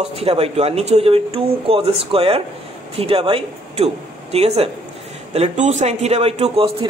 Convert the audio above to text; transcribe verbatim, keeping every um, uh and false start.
theta by two আর নিচে হয়ে যাবে two cos square theta by two ঠিক আছে তাহলে two sine theta by two cos theta।